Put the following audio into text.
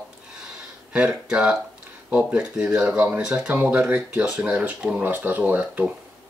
Herkkää objektiivia, joka menisi ehkä muuten rikki, jos siinä ei olisi kunnolla sitä suojattu.